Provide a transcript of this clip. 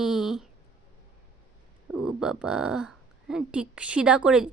ও বাবা, ঠিক সিধা করে।